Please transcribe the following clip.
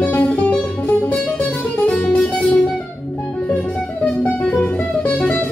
(no speech)